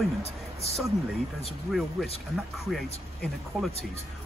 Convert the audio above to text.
Suddenly there's a real risk, and that creates inequalities.